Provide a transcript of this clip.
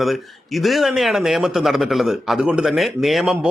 ഇത് തന്നെയാണ് നേമത്ത് നടന്നിട്ടുള്ളത്. അതുകൊണ്ട് തന്നെ നേമം.